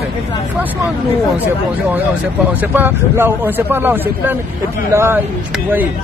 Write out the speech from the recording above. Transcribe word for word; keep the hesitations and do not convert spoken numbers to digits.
Franchement, nous, on sait pas, on, on sait pas, on sait pas là, on sait pas là, on se plaint, et puis là, vous voyez.